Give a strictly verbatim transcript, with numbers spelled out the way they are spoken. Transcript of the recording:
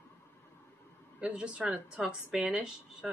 You guys are just trying to talk Spanish? Shut